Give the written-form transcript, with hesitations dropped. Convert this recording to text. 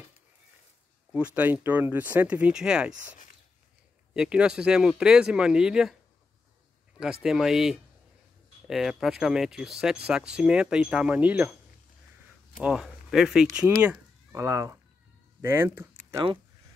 Custa em torno de R$ 120. E aqui nós fizemos 13 manilhas. Gastemos aí praticamente 7 sacos de cimento. Aí tá a manilha, ó, perfeitinha. Olha lá, ó, dentro. Então,